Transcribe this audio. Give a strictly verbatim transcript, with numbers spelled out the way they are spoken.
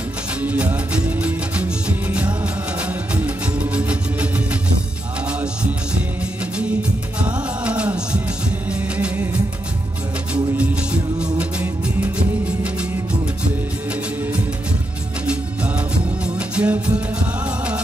खुशियाँ ही खुशियाँ दी मुझे, आशीषें ही आशीषें प्रभु यीशु में मिली मुझे। जीता हूँ जब।